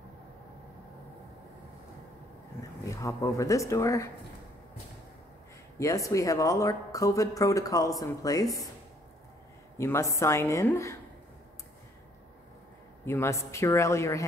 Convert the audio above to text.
And then we hop over this door. Yes, we have all our COVID protocols in place. You must sign in. You must Purell your hands.